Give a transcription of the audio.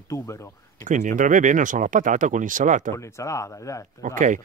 Tubero. Quindi andrebbe bene, non so, la patata con l'insalata. Con l'insalata, esatto. Ok.